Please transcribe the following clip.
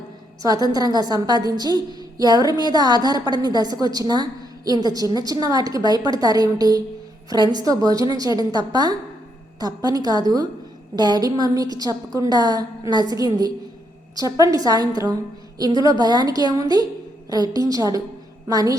స్వతంత్రంగా సంపాదించి ఎవరి మీద ఆధారపడని దశకొచ్చినా ఇంత చిన్న చిన్న వాటికి భయపడతారేమిటి? ఫ్రెండ్స్తో భోజనం చేయడం తప్ప? తప్పని కాదు, డాడీ మమ్మీకి చెప్పకుండా నసిగింది. చెప్పండి సాయంత్రం, ఇందులో భయానికి ఏముంది? రెట్టించాడు. మనీష్.